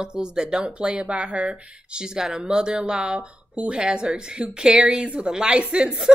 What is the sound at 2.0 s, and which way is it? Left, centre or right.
A woman's voice, centre.